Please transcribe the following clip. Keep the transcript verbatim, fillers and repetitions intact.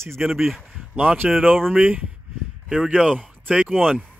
He's gonna be launching it over me. Here we go. Take one.